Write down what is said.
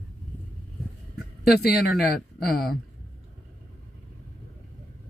If the internet